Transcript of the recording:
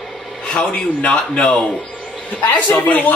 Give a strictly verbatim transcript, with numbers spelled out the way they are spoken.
How do you not know? Actually, if you look